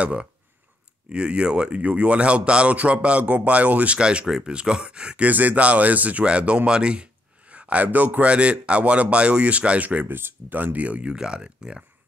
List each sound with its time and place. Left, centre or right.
0.0 s a man's voice: right
5.2 s a man's voice: right
10.0 s speech: right
11.1 s speech: centre